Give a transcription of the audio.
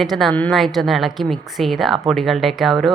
എന്നിട്ട് നന്നായിട്ടൊന്ന് ഇളക്കി മിക്സ് ചെയ്ത് ആ പൊടികളുടെയൊക്കെ ആ ഒരു